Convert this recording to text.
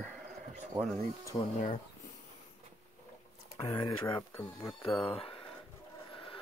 There's one in each one there. And I just wrapped them with the